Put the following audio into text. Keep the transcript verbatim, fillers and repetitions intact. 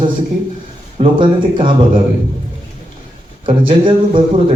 असतं की लोकांनी ते का बघावे, कारण जनजागृती भरपूर होते.